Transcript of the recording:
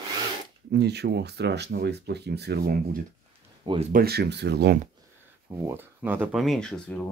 Ничего страшного и с плохим сверлом будет. Ой, с большим сверлом. Вот. Надо поменьше сверло.